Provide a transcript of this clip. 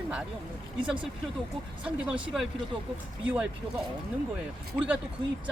말이 없는 거예요. 인상 쓸 필요도 없고 상대방 싫어할 필요도 없고 미워할 필요가 없는 거예요. 우리가 또 그 입장.